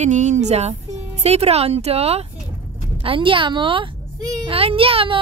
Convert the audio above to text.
Ninja. Sì. Sei pronto? Sì. Andiamo? Sì. Andiamo!